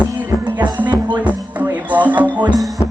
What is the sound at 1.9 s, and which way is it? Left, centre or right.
Music, centre.